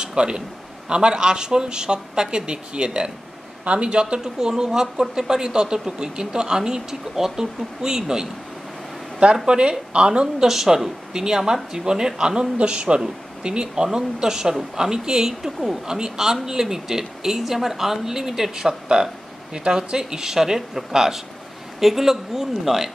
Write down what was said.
করেন, আমার আসল সত্তাকে দেখিয়ে দেন। আমি যতটুকু অনুভব করতে পারি ততটুকুই, কিন্তু আমি ঠিক অতটুকুই নই। তারপরে আনন্দস্বরূপ, তিনি আমার জীবনের আনন্দস্বরূপ, তিনি অনন্ত স্বরূপ। আমি কি এইটুকু? আমি আনলিমিটেড। এই যে আমার আনলিমিটেড সত্তা, এটা হচ্ছে ঈশ্বরের প্রকাশ। এগুলো গুণ নয়।